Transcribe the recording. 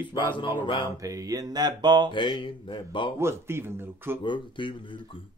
Rising all around. Paying that ball. Paying that ball. Was a thieving little crook. Was a thieving little crook.